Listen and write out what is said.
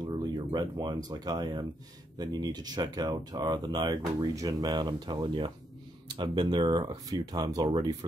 Your red wines like I am, then you need to check out the Niagara region, man. I'm telling you. I've been there a few times already for